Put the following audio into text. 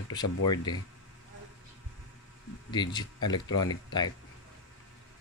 Ito sa board eh. Digit electronic type.